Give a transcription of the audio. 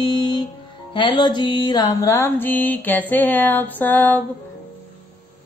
Hello जी, राम राम जी, कैसे हैं आप सब?